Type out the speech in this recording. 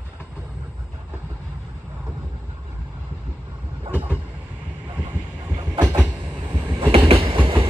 (no speech)